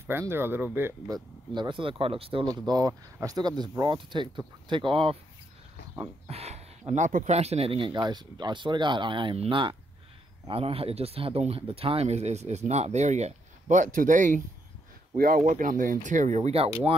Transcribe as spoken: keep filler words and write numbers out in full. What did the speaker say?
Fender a little bit, but the rest of the car looks still looks dull. I still got this bra to take to take off. I'm, I'm not procrastinating it, guys. I swear to God, I, I am not. I don't. I just don't. The time is, is is not there yet. But today we are working on the interior. We got one.